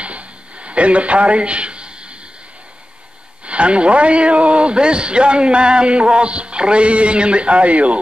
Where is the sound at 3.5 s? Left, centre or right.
Right.